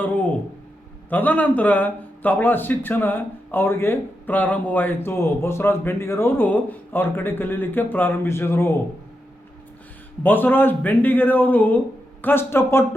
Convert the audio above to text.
ತದನಂತರ ತಬಲಾ ಶಿಕ್ಷಣ ಅವರಿಗೆ ಪ್ರಾರಂಭವಾಯಿತು. ಬಸವರಾಜ್ ಬೆಂಡಿಗೇರವರು ಅವ್ರ ಕಡೆ ಕಲೀಲಿಕ್ಕೆ ಪ್ರಾರಂಭಿಸಿದರು. ಬಸವರಾಜ್ ಬೆಂಡಿಗೆರೆಯವರು ಕಷ್ಟಪಟ್ಟು.